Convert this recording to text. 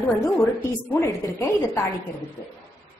வந்து 1 டீஸ்பூன் எடுத்திருக்கேன் இதை தாளிக்கிறதுக்கு.